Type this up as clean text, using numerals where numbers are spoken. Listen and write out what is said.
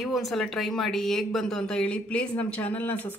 ನೀವು ಒಂದ್ಸಲ ಟ್ರೈ ಮಾಡಿ ಹೇಗೆ ಬಂತು ಅಂತ ಹೇಳಿ. ಪ್ಲೀಸ್ ನಮ್ಮ ಚಾನಲ್ನ.